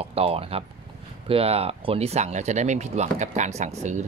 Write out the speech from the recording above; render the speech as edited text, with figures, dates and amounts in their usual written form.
ต่อนะครับ เพื่อคนที่สั่งแล้วจะได้ไม่ผิดหวังกับการสั่งซื้อ